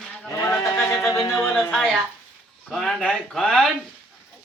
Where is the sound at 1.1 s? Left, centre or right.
Left.